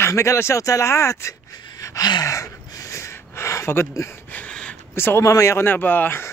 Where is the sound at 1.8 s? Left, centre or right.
Left.